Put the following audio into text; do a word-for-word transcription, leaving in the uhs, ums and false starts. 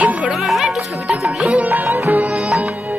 ঘোরো মামা, একটু ছবিটা তুলি।